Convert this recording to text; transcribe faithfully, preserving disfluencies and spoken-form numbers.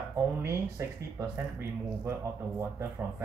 Only sixty percent removal of the water from.